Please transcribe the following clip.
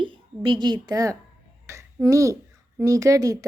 ಬಿಗಿತ. ನಿ ನಿಗದಿತ.